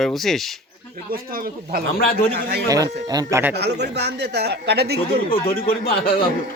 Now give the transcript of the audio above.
বুঝছিস? আমরা ধনী করি। এখন কাটা ভালো করে বান্ধে তা কাটা দিক। ধনী করি।